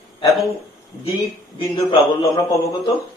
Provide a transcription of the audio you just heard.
এবং ডি বিন্দুর প্রাবল্য আমরা পাবো কত?